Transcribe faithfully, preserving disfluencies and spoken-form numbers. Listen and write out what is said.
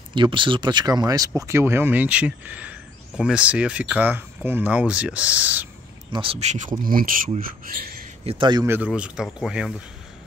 E eu preciso praticar mais porque eu realmente comecei a ficar com náuseas. Nossa, o bichinho ficou muito sujo. E tá aí o medroso que tava correndo.